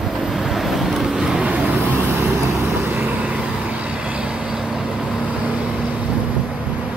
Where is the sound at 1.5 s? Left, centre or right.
Right.